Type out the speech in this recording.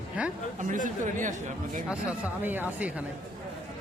হ্যাঁ, আমি রিসিভ করে নিয়ে আসি, আপনি দেখেন। আচ্ছা আচ্ছা, আমি আছি এখানে।